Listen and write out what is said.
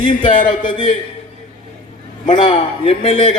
Team తయారవుతుంది. మన MLA.